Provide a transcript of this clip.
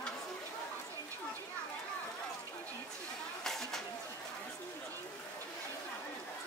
充值78即领取长心一斤，充值95。